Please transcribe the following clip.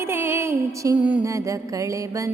ಚಿನ್ನದ ಕಳೆ.